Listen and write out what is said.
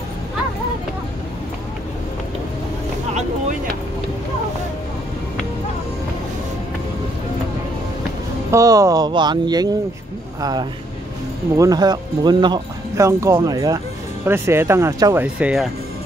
哦，幻影啊，滿香港嚟噶，嗰啲射燈啊，周圍射啊。